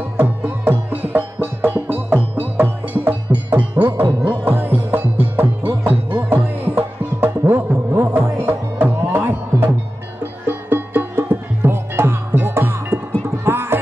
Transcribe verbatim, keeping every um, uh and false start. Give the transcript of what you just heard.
Oh oh oh oh oh oh oh oh.